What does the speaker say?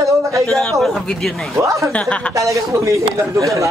Ito na nga pala video na eh. Wow, galing talaga pumili ng lugar.